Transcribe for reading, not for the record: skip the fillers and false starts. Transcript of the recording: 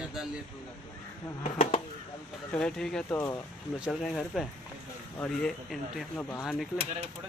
चलिए ठीक है, तो हम लोग चल रहे हैं घर पे। और ये एंट्री हम लोग बाहर निकले।